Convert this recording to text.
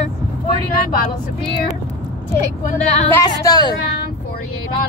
49 bottles of beer. Take one down. Faster. Around. 48 bottles.